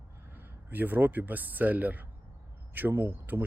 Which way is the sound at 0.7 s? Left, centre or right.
Right.